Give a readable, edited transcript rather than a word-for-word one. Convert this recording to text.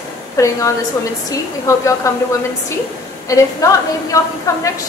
Putting on this Women's Tea. We hope y'all come to Women's Tea. And if not, maybe y'all can come next